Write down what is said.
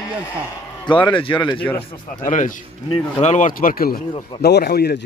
لا راه لا تجي، راه لا تجي، راه لا تجي، راه الوارد تبارك الله. دور حوالي.